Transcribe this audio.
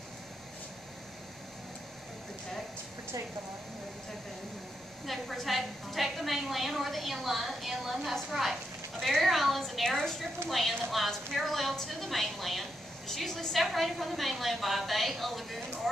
Protect. Protect the land. Protect the inland. They protect the mainland or the inland, that's right. A barrier island is a narrow strip of land that lies parallel to the mainland. It's usually separated from the mainland by a bay, a lagoon, or